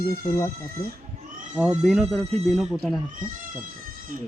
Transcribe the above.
શરૂઆત આપણે બહેનો તરફથી બહેનો પોતાના હાથે કરશે.